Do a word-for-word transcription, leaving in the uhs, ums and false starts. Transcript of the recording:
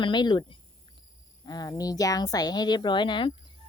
มันไม่หลุด อ่า มียางใส่ให้เรียบร้อยนะ